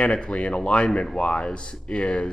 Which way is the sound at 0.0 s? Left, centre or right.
Centre.